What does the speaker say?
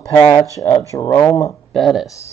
Patch of Jerome Bettis.